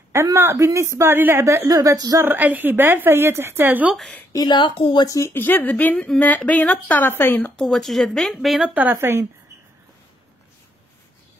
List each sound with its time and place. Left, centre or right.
0.1 s a woman's voice: right
2.2 s speech: right
4.5 s a woman's voice: left
5.0 s speech: left
5.3 s a woman's voice: left
7.5 s speech: centre
8.6 s speech: centre
8.9 s a woman's voice: right